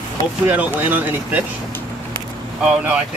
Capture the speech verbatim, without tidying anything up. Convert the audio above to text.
Hopefully I don't land on any fish. Oh no, I think.